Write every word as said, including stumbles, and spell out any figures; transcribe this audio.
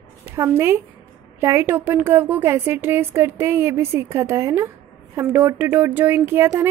हमने right open curve को कैसे ट्रेस करते हैं ये भी सीखा था, है ना। हम dot to dot join किया था ना।